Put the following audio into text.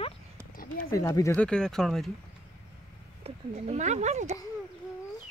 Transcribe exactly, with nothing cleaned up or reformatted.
এই লাভি দে তো কে এক শরণ মারি। মার মার।